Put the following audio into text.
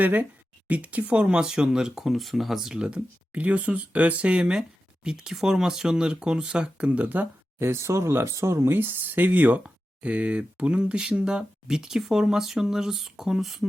Bitki formasyonları konusunu hazırladım. Biliyorsunuz ÖSYM bitki formasyonları konusu hakkında da sorular sormayı seviyor. Bunun dışında bitki formasyonları konusunda